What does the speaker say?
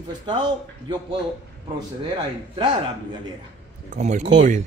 Infestado, yo puedo proceder a entrar a mi galera. Como el COVID.